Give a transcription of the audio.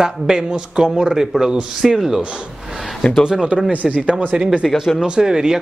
Sabemos cómo reproducirlos. Entonces nosotros necesitamos hacer investigación. No se debería